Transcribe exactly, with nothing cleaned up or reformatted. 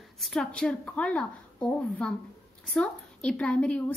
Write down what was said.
structure called ovum. So ఈ primary.